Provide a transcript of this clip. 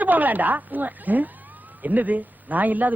போங்களேன்டா. என்னது, நான் இல்லாத.